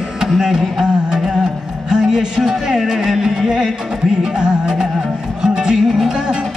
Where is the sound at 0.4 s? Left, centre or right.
Centre.